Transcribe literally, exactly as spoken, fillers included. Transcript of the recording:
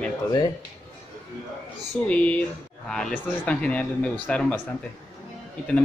Momento de subir. Ah, estos están geniales, me gustaron bastante. Y tenemos